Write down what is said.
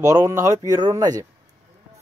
বড় ওড়না হবে, পিওরের ওড়না। যে।